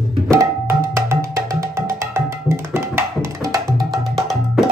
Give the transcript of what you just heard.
(no speech)